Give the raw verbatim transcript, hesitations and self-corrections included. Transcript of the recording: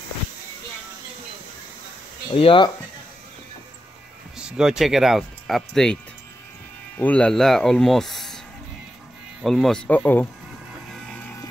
Oh, yeah. Let's go check it out. Update. Ooh la la, almost. Almost. Uh-oh.